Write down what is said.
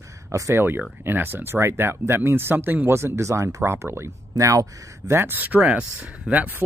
a failure in essence, right? That means something wasn't designed properly. Now, that stress, that